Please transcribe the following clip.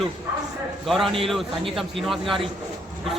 గౌరవనీయులు సంగీతం శ్రీనివాస్ గారి కృషి.